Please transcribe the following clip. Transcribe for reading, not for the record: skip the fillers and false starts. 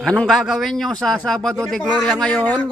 Anong gagawin nyo sa Sabado de Gloria ngayon?